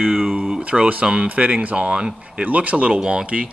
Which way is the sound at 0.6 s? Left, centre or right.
Right.